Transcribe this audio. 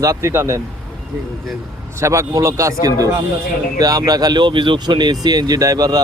যাত্রী টানেন, সেবামূলক কাজ কিন্তু। আমরা খালি অভিযোগ শুনি সিএনজি ড্রাইভাররা।